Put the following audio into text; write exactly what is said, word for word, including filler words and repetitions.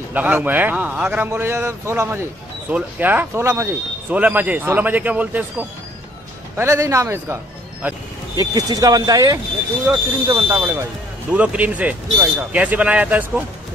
लखनऊ में है। हाँ, आगरा में बोले जाते सोलह मजे। सोलह क्या? सोलह मजे। सोलह मजे। सोलह मजे क्या बोलते हैं इसको? पहले से ही नाम है इसका। अच्छा, ये किस चीज का बनता है ये? ये दूध और क्रीम से बनता है बड़े भाई। दूध और क्रीम से? जी भाई साहब। कैसे बनाया जाता है इसको?